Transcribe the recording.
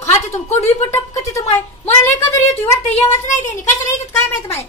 खाते तुम कोणी पण टपकते तर माय मला लय कदर येते वाटतं यावाच नाही त्यांनी कशाला येतात काय माहित माय.